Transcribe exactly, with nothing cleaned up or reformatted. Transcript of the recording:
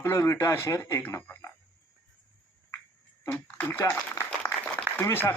आपलं विटा शहर एक नंबरला. तुम- तुमच्या तुम्ही.